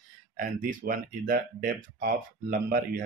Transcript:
And this one is the depth of lumber. You have.